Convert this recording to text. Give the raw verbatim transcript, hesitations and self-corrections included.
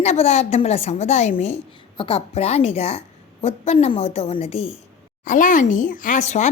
పదార్థముల సముదాయమే ఒక ప్రాణిగా ఉత్పన్నమవుతూ ఉన్నది. అలా అని ఆ స్వామి.